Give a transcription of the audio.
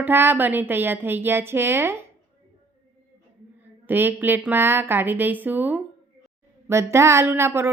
પરોઠા બની તૈયાર થઈ ગયા છે, તો એક પ્લેટમાં કાઢી દઈશું. બધા આલુના પરોઠા.